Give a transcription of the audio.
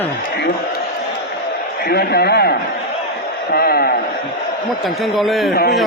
Muaj ceem kawg nkaus li, kuj yog.